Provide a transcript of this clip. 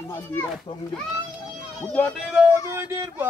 Madït athɔŋ jɔ. Ku jɔt ë bɛ bï dït kua.